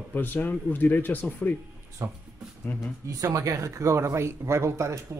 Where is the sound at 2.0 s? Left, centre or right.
Right.